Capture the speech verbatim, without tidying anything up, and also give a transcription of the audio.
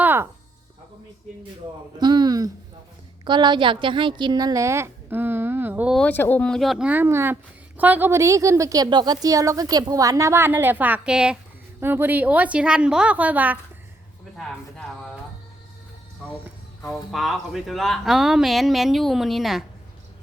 เขาก็มีกินอยู่หรอก อืม ก็เราอยากจะให้กินนั่นแหละ อืม โอ้ชะอมยอดงามงามค่อยก็พอดีขึ้นไปเก็บดอกกระเจียวแล้วก็เก็บผักหวานหน้าบ้านนั่นแหละฝากแกเออพอดีโอ้ยสิทันบ่ค่อยว่า ไปถามไปถามว่าเขาเขาฟ้าเขาไม่ธุระ อ๋อแมนแมนอยู่มื้อนี้น่ะ